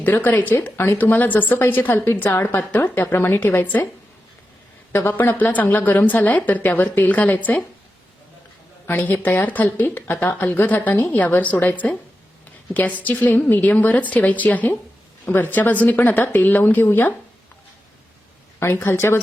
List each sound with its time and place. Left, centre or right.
0.0 s a woman's voice: left
4.9 s a woman's voice: left
8.9 s a woman's voice: left
18.6 s speech: left